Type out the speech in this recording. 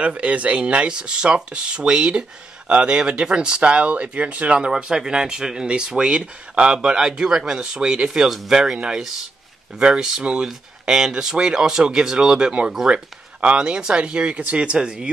Is a nice soft suede. They have a different style if you're interested on their website, if you're not interested in the suede. But I do recommend the suede. It feels very nice, very smooth, and the suede also gives it a little bit more grip. On the inside here, you can see it says